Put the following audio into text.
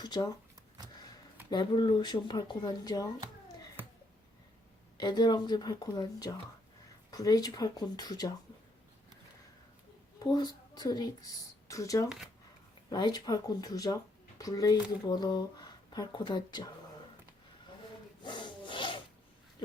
2장, 레볼루션 팔콘 1장, 에드랑제 팔콘 1장, 브레이즈 팔콘 2장, 포스트릭스 2장, 라이즈 팔콘 2장, 블레이드 버너 팔콘 1장.